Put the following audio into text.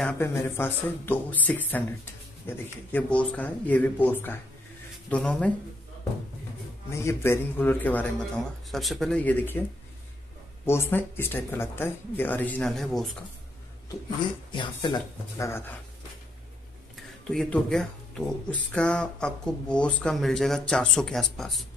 यहाँ पे मेरे पास है दो 600। ये देखिए, ये बोस का है, ये भी बोस का है। दोनों में मैं ये बेरिंग होल्डर के बारे में बताऊंगा। सबसे पहले ये देखिए, बोस में इस टाइप का लगता है, ये ओरिजिनल है बोस का। तो ये यहाँ पे लगा था, तो ये टूट गया। तो उसका आपको बोस का मिल जाएगा 400 के आसपास।